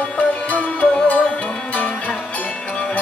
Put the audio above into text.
Mohon.